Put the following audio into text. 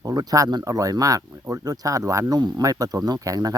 เพราะรสชาติมันอร่อยมาก รสชาติหวานนุ่มไม่ผสมน้ำแข็งนะครับ